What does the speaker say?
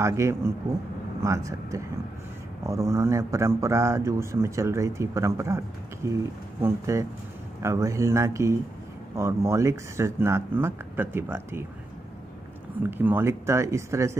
आगे उनको मान सकते हैं। और उन्होंने परंपरा जो उस समय चल रही थी, परंपरा की पूर्णतः अवहेलना की और मौलिक सृजनात्मक प्रतिभा थी। उनकी मौलिकता इस तरह से।